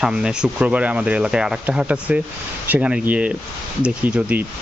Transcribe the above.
সামনে শুক্রবারে আমাদের এলাকায় আর একটা হাট আছে, সেখানে গিয়ে দেখি যদি।